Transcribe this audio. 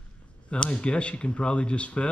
Now I guess you can probably just